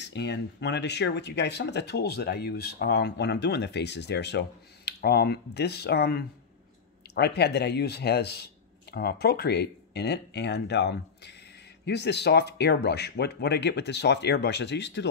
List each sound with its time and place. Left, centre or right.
0.0 s speech: left